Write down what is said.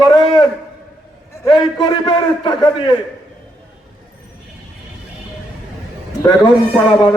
করেন এই গরিবের টাকা দিয়ে বেগম পাড়া।